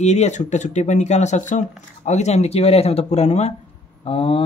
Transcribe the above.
Area छुट्टा छुट्टै पनि निकाल्न सक्छौँ। अघि चाहिँ हामीले के गरेका थियौँ त पुरानोमा?